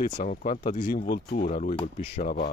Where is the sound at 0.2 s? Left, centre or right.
Left.